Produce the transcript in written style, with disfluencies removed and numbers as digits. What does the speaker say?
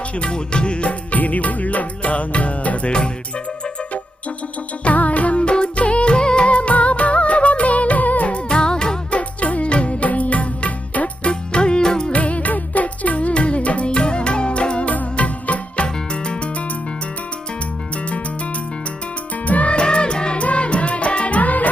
மூச்சு இனி உள்ளம் தாங்காதடி. தாழம்பூச்சேல மாமாவ மேல தாகத்தை சொல்லுதையா, தொட்டுக்கொள்ளும் வேகத்தை சொல்லுதையா.